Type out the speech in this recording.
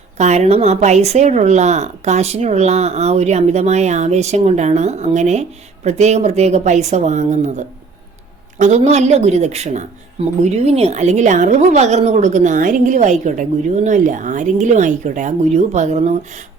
കാരണം ആ പൈസയോടുള്ള, കാശിനുള്ള ആ ഒരു അമിതമായ ആവേശം കൊണ്ടാണ് അങ്ങനെ പ്രത്യേകം പ്രത്യേക പൈസ വാങ്ങുന്നത്. അതൊന്നും അല്ല ഗുരുദക്ഷിണ. ഗുരുവിന് അല്ലെങ്കിൽ അറിവ് പകർന്നു കൊടുക്കുന്ന ആരെങ്കിലും ആയിക്കോട്ടെ, ഗുരുവൊന്നുമല്ല, ആരെങ്കിലും ആയിക്കോട്ടെ, ആ ഗുരു പകർന്നു.